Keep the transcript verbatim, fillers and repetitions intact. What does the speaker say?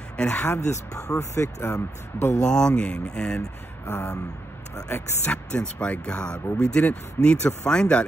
and have this perfect um, belonging and um, acceptance by God, where we didn't need to find that.